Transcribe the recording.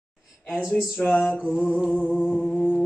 As we struggle.